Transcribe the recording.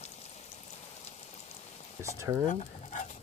Is turned.